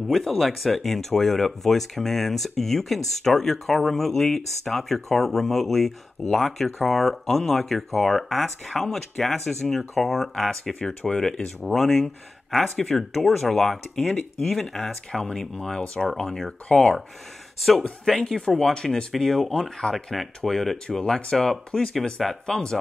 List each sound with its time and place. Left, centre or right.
0.1 s speech: centre
10.8 s speech: centre
18.0 s speech: centre